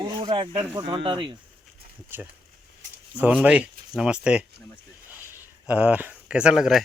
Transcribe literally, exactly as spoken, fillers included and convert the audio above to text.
ಕೂಡ ಅಡ್ಡಾಡ್ಕೊಟ್ಟು ಹೊಂಟಾರಿ. अच्छा, सोहन भाई, नमस्ते। नमस्ते। आ, कैसा लग रहा है?